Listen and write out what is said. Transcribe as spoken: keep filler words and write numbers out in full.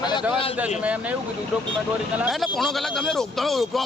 અને જવા દીધા છે. મેં એમને એવું કીધું, ડોક્યુમેન્ટ ઓરિજિનલ. એટલે પોણો કલાક તમને રોકતો રોકવા.